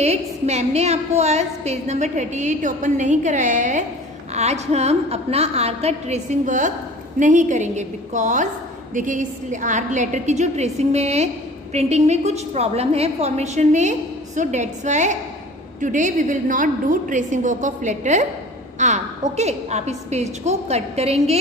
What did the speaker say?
Ma'am ने आपको आज page number 38 open नहीं कराया है। आज हम अपना आर का ट्रेसिंग वर्क नहीं करेंगे because देखिए इस आर लेटर की जो ट्रेसिंग में है, प्रिंटिंग में कुछ प्रॉब्लम है फॉर्मेशन में, so that's why today we will not do tracing work of letter R. Okay, आप इस पेज को कट करेंगे।